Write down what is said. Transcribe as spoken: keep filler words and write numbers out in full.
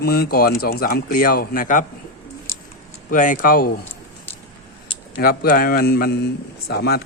มือก่อน สองสาม เกลียวนะครับ เพื่อให้เข้า นะครับ เพื่อให้มันมันสามารถ